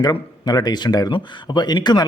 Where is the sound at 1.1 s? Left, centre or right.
Left.